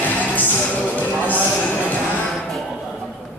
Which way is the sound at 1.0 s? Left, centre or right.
Left.